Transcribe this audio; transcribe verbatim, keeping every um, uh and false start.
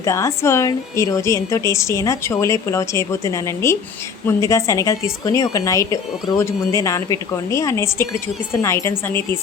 Gas world. ఈరోజు ఎంతో tasty అయిన చోలే పులావ్ చేయబోతున్నానండి. ముందుగా శనగలు తీసుకొని ఒక నైట్, ఒక రోజు ముందే నానబెట్టుకోండి. ఆ నెక్స్ట్ ఇక్కడ చూపిస్తున్న ఐటమ్స్ అన్నీ తీసుకు.